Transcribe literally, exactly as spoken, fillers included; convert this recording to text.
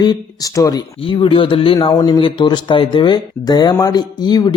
Story ಈ ವಿಡಿಯೋದಲ್ಲಿ ನಾವು ನಿಮಗೆ ತೋರಿಸ್ತಾ ಇದ್ದೇವೆ. ದಯಮಾಡಿ ಈ ವಿಡಿಯೋ.